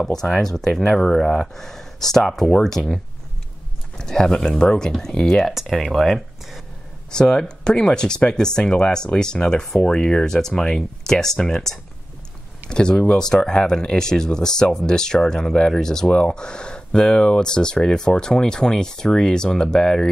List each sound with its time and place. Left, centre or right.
0.0 s speech: centre
4.0 s speech: centre
5.5 s speech: centre
7.1 s speech: centre